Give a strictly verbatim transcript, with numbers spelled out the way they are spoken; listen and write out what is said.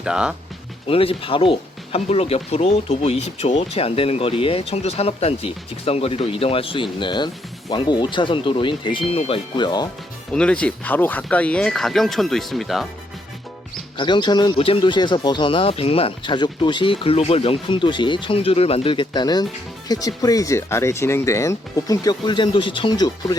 오늘의 집 바로 한 블록 옆으로 도보 이십 초 채 안 되는 거리에 청주 산업단지 직선거리로 이동할 수 있는 왕복 오 차선 도로인 대신로가 있고요. 오늘의 집 바로 가까이에 가경천도 있습니다. 가경천은 노잼도시에서 벗어나 백만 자족도시 글로벌 명품도시 청주를 만들겠다는 캐치프레이즈 아래 진행된 고품격 꿀잼도시 청주 프로젝트.